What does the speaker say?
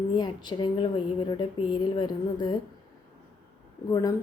എന്നീ അക്ഷരങ്ങൾ ഇവരുടെ പേരിൽ വരുന്നത് ഗുണം.